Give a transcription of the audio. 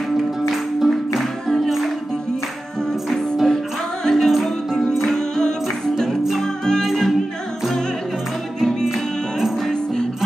على عود اليابس نرفع علمنا، على عود اليابس.